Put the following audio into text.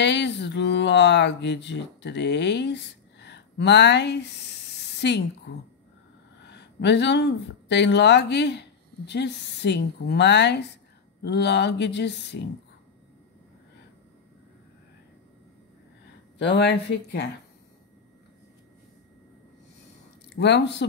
3 log de 3 mais 5. Mas não tem log de 5 mais log de 5. Então, vai ficar. Vamos